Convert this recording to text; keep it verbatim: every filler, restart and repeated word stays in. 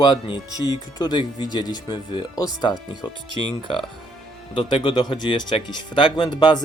Dokładnie ci, których widzieliśmy w ostatnich odcinkach. Do tego dochodzi jeszcze jakiś fragment bazy.